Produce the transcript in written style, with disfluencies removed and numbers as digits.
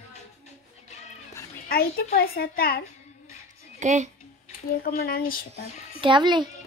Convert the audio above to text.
Ahí te puedes atar. ¿Qué? Y es como un anillo también. ¿Que hable?